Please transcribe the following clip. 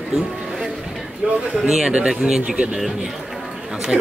Tuh. Ini ada dagingnya juga dalamnya. Langsung.